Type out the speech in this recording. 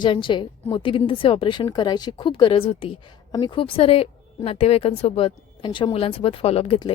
ज्यांचे मोतीबिंदूचे ऑपरेशन करायची खूप गरज होती. आम्ही खूप सारे नातेवाईकांसोबत, त्यांच्या मुलांसोबत फॉलोअप घेतले.